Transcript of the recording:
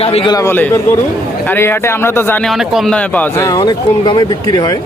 গাভীগুলা বলে। গরু। আর এই হাটে আমরা তো জানি অনেক কম দামে পাওয়া যায়। হ্যাঁ, অনেক কম দামে বিক্রি হয়।